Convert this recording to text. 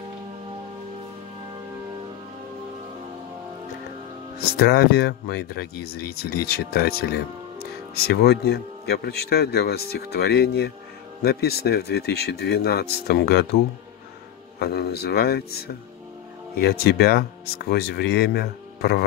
Здравия, мои дорогие зрители и читатели! Сегодня я прочитаю для вас стихотворение, написанное в 2012 году. Оно называется «Я тебя сквозь время провожу».